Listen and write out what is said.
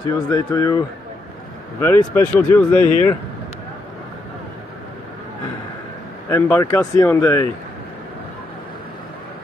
Tuesday to you. Very special Tuesday here. Embarcación Day.